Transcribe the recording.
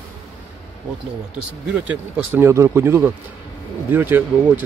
Вот новая. То есть берете, просто мне одной рукой неудобно, берете, выводите.